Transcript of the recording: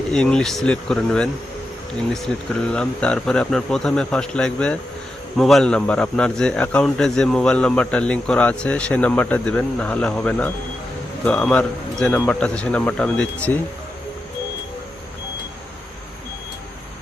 English select করে নেবেন। English select করে নিলাম। তারপরে আপনার প্রথমে ফার্স্ট লাগবে মোবাইল নাম্বার। আপনার যে অ্যাকাউন্টে যে মোবাইল নাম্বারটা লিঙ্ক করা আছে সেই নাম্বারটা দেবেন, নাহলে হবে না। তো আমার যে নাম্বারটা আছে সেই নাম্বারটা আমি দিচ্ছি।